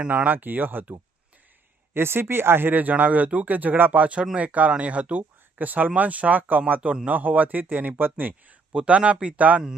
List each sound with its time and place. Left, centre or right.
0.1 s speech: right
1.9 s speech: right
8.7 s speech: right